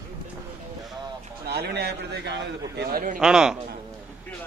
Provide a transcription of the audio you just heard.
4 മണിയായപ്പോഴത്തേക്കാണ് ഇത് പൊട്ടിയത്. ആണോ?